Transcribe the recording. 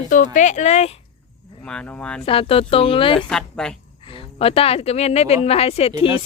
ตัวเป๊ะเลย มาประมาณ สามตัวตรงเลย สัตว์ไป ออต้าก็แม่นได้เป็นมหาเศรษฐี